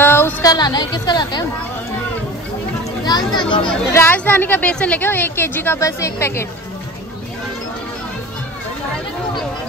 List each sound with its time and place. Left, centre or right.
0.0 s a sound: centre
3.1 s children playing: centre
3.7 s a woman's voice: centre